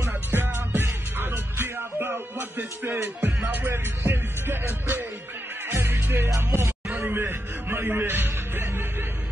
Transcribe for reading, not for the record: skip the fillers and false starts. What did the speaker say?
On a job, I don't care about what they say. My religion is getting paid. Every day I'm on money man, money man.